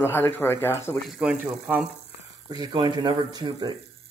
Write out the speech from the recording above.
The hydrochloric acid, which is going to a pump, which is going to another tube that